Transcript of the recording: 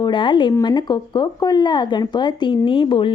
Soda lemon Coca Cola ગણપતિની બોલે.